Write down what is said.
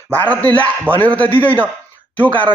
भारतले ला भनेर त दिँदैन। त्यो कारण।